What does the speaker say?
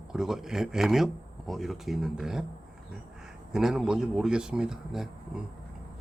그리고 에뮤 뭐 이렇게 있는데 얘네는 뭔지 모르겠습니다. 네.